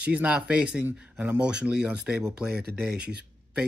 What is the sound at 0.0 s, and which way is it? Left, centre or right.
Speech, centre.